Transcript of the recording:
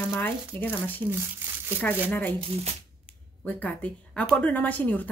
Maĩ nĩgetha macini ĩkagĩa na raithi gwĩka atĩ akorwo ndũrĩ na macini.